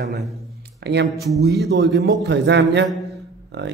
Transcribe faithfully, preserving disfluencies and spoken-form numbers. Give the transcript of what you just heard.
Này. Anh em chú ý tôi cái mốc thời gian nhé. Đấy.